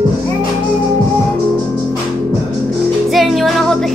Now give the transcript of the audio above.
Zarin, you wanna hold the